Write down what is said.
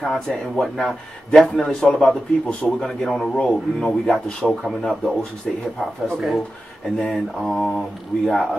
Content and whatnot. Definitely, it's all about the people. So we're gonna get on the road. You know, we got the show coming up, the Ocean State Hip Hop Festival, and then we got